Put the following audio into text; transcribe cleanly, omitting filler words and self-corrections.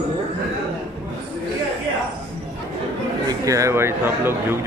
ये क्या है भाई, सब लोग झुक।